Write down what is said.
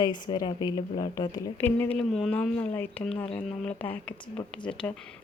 Size വരെ available ആട്ടോ അതിൽ. പിന്നെ ഇതിൽ മൂന്നാമതുള്ള ഐറ്റം എന്ന് പറയുന്നത് നമ്മൾ പാക്കറ്റ്സ് പൊട്ടിച്ചിട്ട്.